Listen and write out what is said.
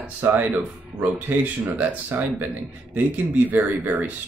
Side of rotation or that side bending, they can be very, very